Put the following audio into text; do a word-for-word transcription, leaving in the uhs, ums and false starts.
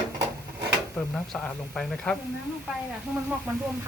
เติมน้ำสะอาดลงไปนะครับ เติมน้ำลงไปค่ะ ให้มันหมอกมันท่วม